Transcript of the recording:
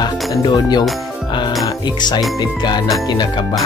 Nandoon yung excited ka na kinakabahan.